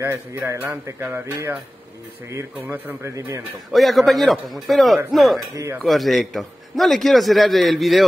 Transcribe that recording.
De seguir adelante cada día y seguir con nuestro emprendimiento. Oiga, compañero, pero no, correcto. No le quiero cerrar el video.